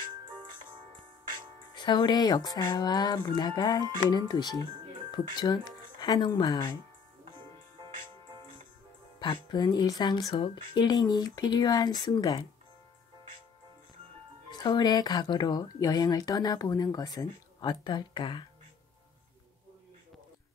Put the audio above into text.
서울의 역사와 문화가 흐르는 도시 북촌 한옥마을. 바쁜 일상 속 힐링이 필요한 순간, 서울의 과거로 여행을 떠나보는 것은 어떨까?